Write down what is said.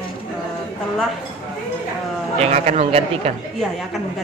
Telah yang akan menggantikan. Iya, yang akan menggantikan.